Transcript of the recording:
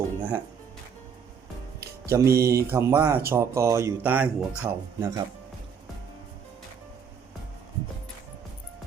นะฮะ จะมีคำว่าชกอยู่ใต้หัวเข่านะครับ